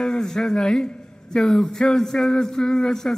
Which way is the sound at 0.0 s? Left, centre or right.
Centre.